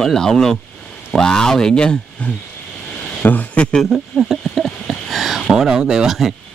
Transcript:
Lộn luôn. Wow thiệt chứ. Ủa đâu có tiêu rồi.